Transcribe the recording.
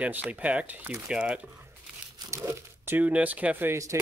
Densely packed. You've got two Nescafes.